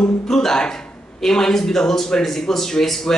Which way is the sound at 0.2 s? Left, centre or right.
Centre.